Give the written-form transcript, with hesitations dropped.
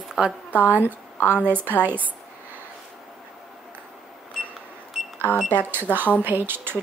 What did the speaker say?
A done on this place. Back to the home page to